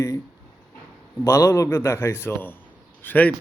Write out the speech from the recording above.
ভালো লোকদের দেখাইছ, সেই।